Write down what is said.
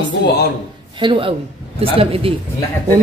من جوه ارو. حلو قوي، تسلم ايديك. الناحية.